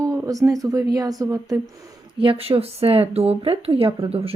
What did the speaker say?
знизу вив'язувати. Якщо все добре, то я продовжую.